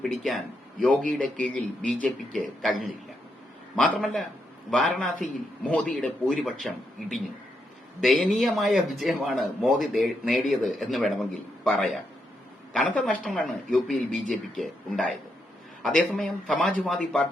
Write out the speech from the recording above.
പിടിക്കാൻ യോഗിയുടെ കീഴിൽ ബിജെപിക്ക് കഴിഞ്ഞില്ല. മാത്രമല്ല, വാരണാസിയിൽ മോദിയുടെ ഭൂരിപക്ഷം ഇടിഞ്ഞു. ദയനീയമായ വിജയമാണ് മോദി നേടിയത് എന്ന് വേണമെങ്കിൽ പറയാം. കനത്ത നഷ്ടമാണ് യുപിയിൽ ബിജെപിക്ക് ഉണ്ടായത്. അതേസമയം സമാജ്വാദി പാർട്ടി.